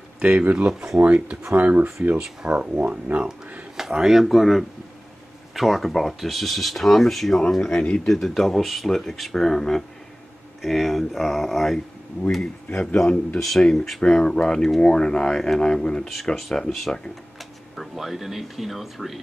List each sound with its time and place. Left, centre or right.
0.2 s speech: right
3.7 s speech: centre
7.7 s speech: left
8.1 s speech: centre
12.8 s speech: centre
17.7 s speech: centre